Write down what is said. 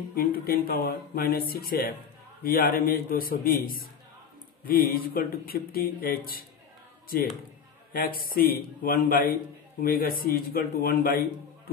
Into 10 power minus 6 F, VRMS 220, V is equal to 50 Hz, XC 1 by omega C is equal to 1 by.